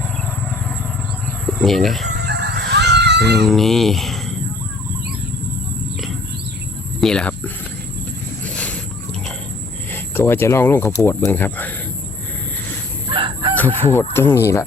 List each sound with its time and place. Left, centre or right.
1.5 s speech: centre
2.2 s fowl: right
3.3 s speech: centre
7.0 s a sound: centre
9.9 s speech: centre
13.1 s chicken: centre
13.6 s speech: centre